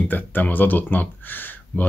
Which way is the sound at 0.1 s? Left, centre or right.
Left.